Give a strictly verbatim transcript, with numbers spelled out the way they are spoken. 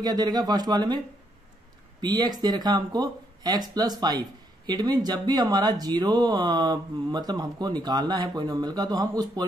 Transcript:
क्या दे रखा है फर्स्ट वाले में, पी एक्स दे रखा है हमको x plus five. It mean जब भी हमारा जीरो आ, मतलब हमको निकालना है पॉलिनोमियल का, तो हम उस।